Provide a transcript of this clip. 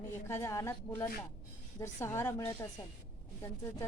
आणि एखाद्या अनाथ मुलांना जर सहारा मिळत असेल, त्यांचं जर.